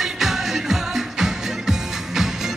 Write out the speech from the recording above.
(no speech)